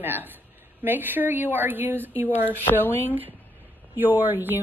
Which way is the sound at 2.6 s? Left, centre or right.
Left.